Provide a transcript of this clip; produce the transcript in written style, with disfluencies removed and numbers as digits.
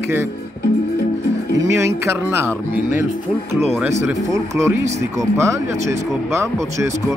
Che il mio incarnarmi nel folklore, essere folcloristico, pagliaccesco, bambocesco,